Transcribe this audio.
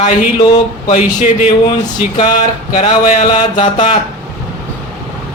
काही लोक पैसे देऊन शिकार करावयाला जातात.